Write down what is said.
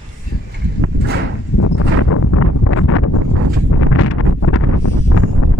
(no speech)